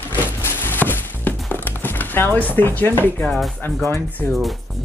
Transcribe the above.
Now stay tuned because I'm going to